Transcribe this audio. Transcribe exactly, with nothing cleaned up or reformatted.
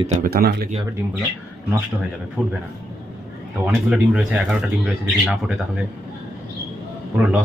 দিতে হবে, তা না হলে কী হবে, ডিমগুলো নষ্ট হয়ে যাবে, ফুটবে না। তো অনেকগুলো ডিম রয়েছে, এগারোটা ডিম রয়েছে, যদি না ফোটে তাহলে পুরো লস।